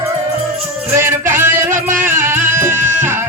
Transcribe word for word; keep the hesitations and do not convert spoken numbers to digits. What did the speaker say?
Renuka Yellamma.